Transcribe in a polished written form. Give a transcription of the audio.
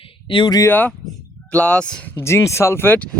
Urea plus zinc sulphate.